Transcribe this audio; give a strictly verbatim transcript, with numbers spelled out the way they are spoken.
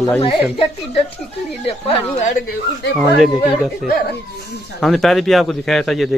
हाँ, ये देखिए, इधर से हमने पहले भी आपको दिखाया था, ये।